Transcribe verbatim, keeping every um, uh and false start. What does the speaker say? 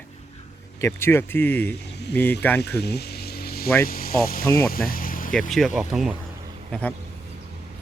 เก็บเชือกที่มีการขึง ไว้ออกทั้งหมดนะ เก็บเชือกออกทั้งหมด นะครับ